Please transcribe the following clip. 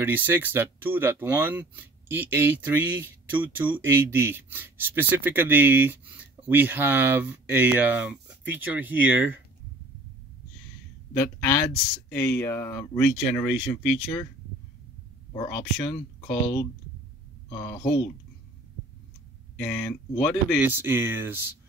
36.2.1 EA322AD. Specifically, we have a feature here that adds a regeneration feature or option called hold. And what it is is